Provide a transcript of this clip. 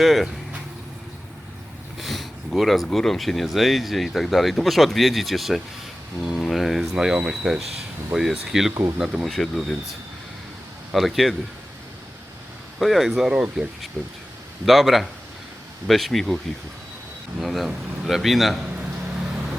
Góra z górą się nie zejdzie i tak dalej. To muszę odwiedzić jeszcze znajomych też, bo jest kilku na tym osiedlu, więc. Ale kiedy? To jak za rok jakiś pewnie. Dobra, bez śmichu chichu. No dobra, drabina.